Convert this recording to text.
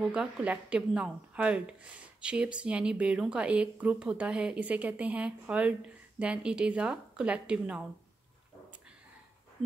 होगा? Collective noun. Herd, sheeps यानी भेड़ों का एक ग्रुप होता है, इसे कहते हैं herd. Then it is a collective noun.